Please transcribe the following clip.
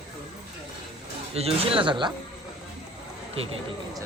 हे जेवशील ना सगळा? ठीक आहे, ठीक आहे, चल.